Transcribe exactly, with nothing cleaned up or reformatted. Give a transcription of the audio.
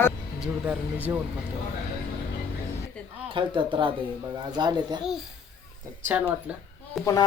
जोरदार मी जेवण करतो. खेळतात राधे बघा, आज आले त्या, तर छान वाटलं पण.